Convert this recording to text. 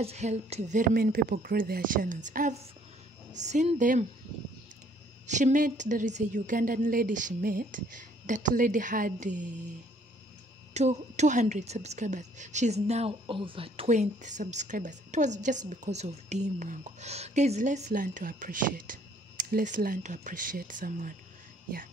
Has helped very many people grow their channels. I've seen them. There is a Ugandan lady she met. That lady had 200 subscribers. She's now over 20 subscribers. It was just because of Dee Mwango. Guys, let's learn to appreciate. Let's learn to appreciate someone. Yeah.